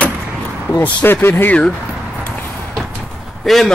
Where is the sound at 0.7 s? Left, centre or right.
Left.